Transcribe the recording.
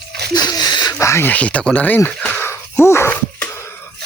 Ay, nakita ko na rin.